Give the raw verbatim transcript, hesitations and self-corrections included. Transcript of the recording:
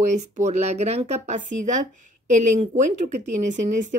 Es por la gran capacidad, el encuentro que tienes en este